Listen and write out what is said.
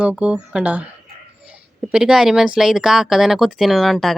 നോക്കൂ, കണ്ടോ? ഇപ്പൊ ഒരു കാര്യം മനസ്സിലായി, ഇത് കാക്ക തന്നെ കൊത്തി തിന്നണ കേട്ടാ.